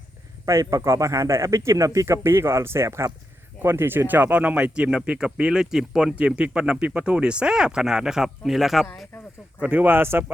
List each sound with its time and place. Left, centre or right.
0.4 s a man's voice: right; by 8.9 s centre
9.6 s speech: right